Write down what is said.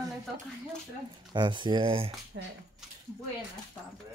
Le toca otra. Así es. Sí. Buenas tardes.